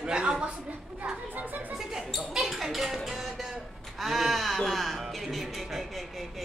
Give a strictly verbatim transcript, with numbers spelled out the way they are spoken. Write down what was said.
Ya Allah, sebelah pula. Pusingkan, pusingkan the the the ah, ah. Okey okey okey okey okey okey.